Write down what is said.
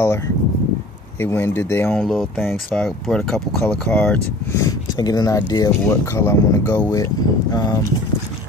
They went and did their own little thing, so I brought a couple color cards so I get an idea of what color I want to go with.